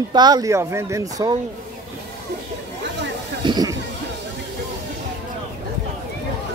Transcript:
Tá ali, ó, vendendo só o...